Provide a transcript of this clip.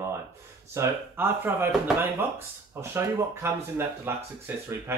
So after I've opened the main box, I'll show you what comes in that deluxe accessory pack.